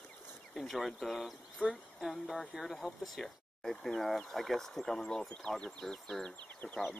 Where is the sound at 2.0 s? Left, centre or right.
Centre.